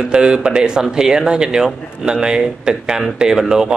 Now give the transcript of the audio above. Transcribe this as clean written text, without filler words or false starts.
ទៅបដិសន្ធិណាញាតិញោមហ្នឹងហើយ ទៅកាន់ទេវលោក។